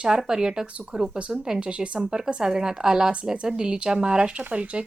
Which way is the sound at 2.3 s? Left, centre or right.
Centre.